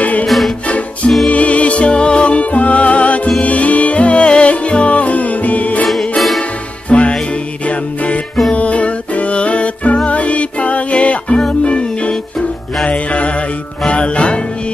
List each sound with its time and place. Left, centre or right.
0.0 s music: left
5.9 s music: centre
6.9 s music: left